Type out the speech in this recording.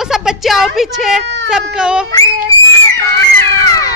सब बच्चे आओ पीछे, सब कहो।